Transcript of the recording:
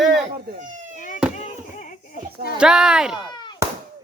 4।